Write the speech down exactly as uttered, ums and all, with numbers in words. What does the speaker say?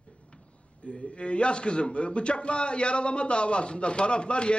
Ee, yaz kızım, bıçakla yaralama davasında taraflar...